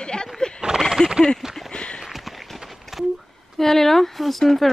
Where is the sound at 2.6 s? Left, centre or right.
Centre.